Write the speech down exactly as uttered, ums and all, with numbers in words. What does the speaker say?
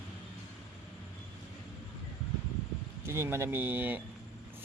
จริงๆมันจะมี